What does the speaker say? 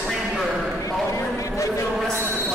Randburg, Baldwin, Woodville Wrestling.